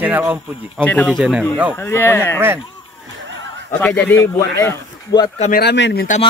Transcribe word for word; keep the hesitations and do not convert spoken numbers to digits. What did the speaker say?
Channel Om Puji. Om Puji Channel. Yo, pokoknya keren. Oke, jadi buat eh buat kameramen minta maaf.